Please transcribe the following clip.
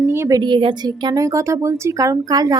নিয়ে বেরিয়ে গেছে। কেন এই কথা বলছি? কারণ কাল।